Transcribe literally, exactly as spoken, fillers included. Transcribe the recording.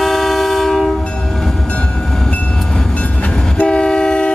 (no speech)